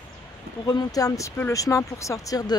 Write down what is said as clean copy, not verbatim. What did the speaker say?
On remontait un petit peu le chemin pour sortir